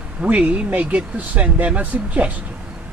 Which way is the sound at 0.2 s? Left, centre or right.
Right.